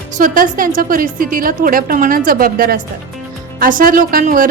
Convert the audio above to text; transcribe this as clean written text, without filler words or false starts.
स्वतःच त्यांच्या परिस्थितीला थोड्या प्रमाणात जबाबदार असतात. अशा लोकांवर.